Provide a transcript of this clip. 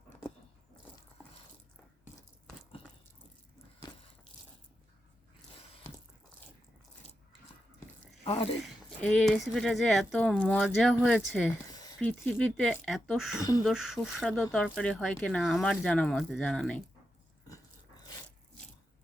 আর এই রেসিপিটা যে এত মজা হয়েছে, পৃথিবীতে এত সুন্দর সুস্বাদু তরকারি হয় কিনা আমার জানা মতে জানা নেই।